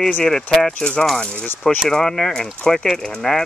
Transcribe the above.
Easy it attaches on. You just push it on there and click it, and